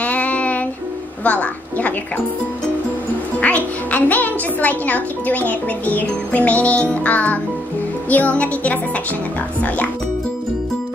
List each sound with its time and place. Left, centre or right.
0.0 s music: left
1.2 s a woman's voice: left
3.3 s a woman's voice: left